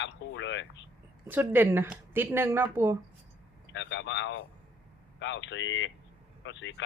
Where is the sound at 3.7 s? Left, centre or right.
Left.